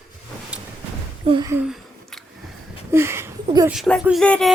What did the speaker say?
Görüşmek üzere.